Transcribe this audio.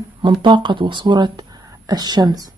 من طاقة وصورة الشمس.